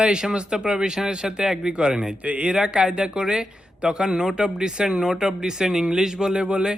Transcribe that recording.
এই সমস্ত প্রভিশনের সাথে অ্যাগ্রি করে নাই। তো এরা কায়দা করে তখন note of dissent, note of dissent English বলে বলে।